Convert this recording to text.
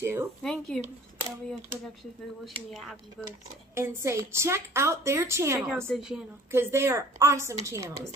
To. Thank you, LVS Productions, for wishing me a happy birthday. And say, check out their channels. Check out their channel. Because they are awesome channels.